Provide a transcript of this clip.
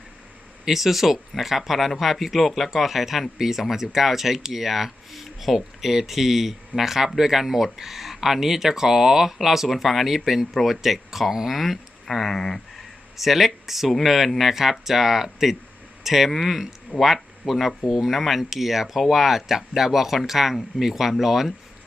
อิซูซุนะครับพลานุภาพพลิกโลกแล้วก็ไททันปี 2019 ใช้เกียร์ 6 AT นะครับด้วยกันหมด อันนี้จะขอเล่าสู่กันฟังอันนี้เป็นโปรเจกต์ของ เซเล็กสูงเนินนะครับ จะติด temp วัดอุณหภูมิน้ำมันเกียร์ เพราะว่าจับได้ว่าค่อนข้างมีความร้อน